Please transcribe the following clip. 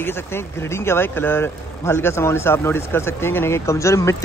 देख सकते हैं ग्रेडिंग क्या भाई, कलर हल्का सा मामूली से आप नोटिस कर सकते हैं कि नहीं कमजोर मिट्टी।